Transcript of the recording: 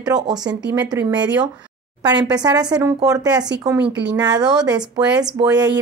O centímetro y medio para empezar a hacer un corte así como inclinado. Después voy a ir